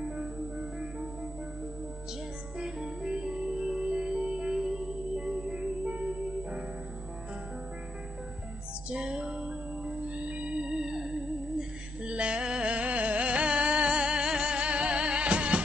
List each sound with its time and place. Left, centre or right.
2.6 s music: centre
3.6 s music: centre
3.9 s music: centre
4.7 s music: centre
8.9 s music: right
9.2 s music: centre
10.0 s music: right
10.9 s music: centre